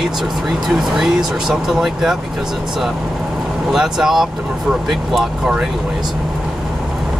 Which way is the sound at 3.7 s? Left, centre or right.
Centre.